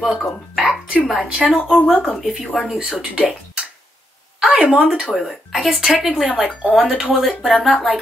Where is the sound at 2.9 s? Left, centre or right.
Right.